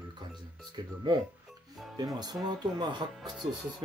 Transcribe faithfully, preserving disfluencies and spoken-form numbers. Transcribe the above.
いう感じなんですけれども、でまあその後まあ発掘を進め